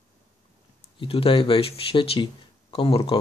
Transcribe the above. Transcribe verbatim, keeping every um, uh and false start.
I tutaj wejść w sieci komórkowe.